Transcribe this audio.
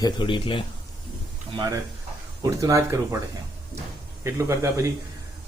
છે થોડી, એટલે અમારે ઉઠતું ના જ કરવું પડે છે. એટલું કરતા પછી.